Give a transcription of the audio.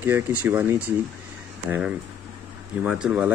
किया कि शिवानी जी हिमाचल वाला।